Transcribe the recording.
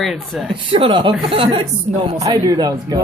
It's sick. Shut up. Normal. I knew that was coming.